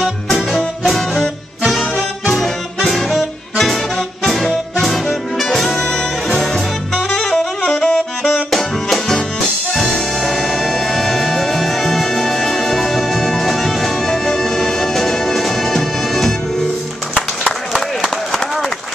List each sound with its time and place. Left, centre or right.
0.0 s music: centre
1.7 s brass instrument: centre
2.3 s music: centre
7.7 s saxophone: centre
8.5 s music: centre
17.7 s a sound: centre